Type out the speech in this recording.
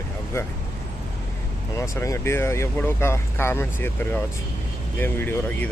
అబ్బా అనవసరంగా ఎవడో కామెంట్స్ చేస్తారు కావచ్చు, ఇదేం వీడియో రా.